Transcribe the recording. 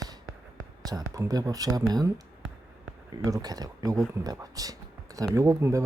자, 분배 법칙 하면 요렇게 되고, 요거 분배 법칙. 그 다음 요거 분배.